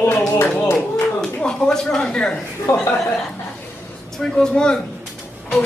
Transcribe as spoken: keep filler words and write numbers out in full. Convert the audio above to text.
Whoa, whoa, whoa. Whoa, what's wrong here? Two equals one. Oh.